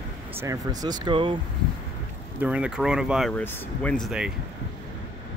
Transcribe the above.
San Francisco during the coronavirus, Wednesday.